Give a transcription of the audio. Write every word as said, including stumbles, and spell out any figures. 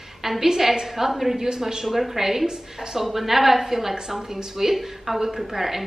And B C A As help me reduce my sugar cravings, so whenever I feel like something sweet, I would prepare a